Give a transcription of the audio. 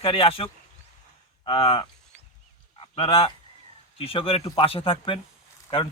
আসুক, আপনারা কৃষকের একটু পাশে থাকবেন, কারণ।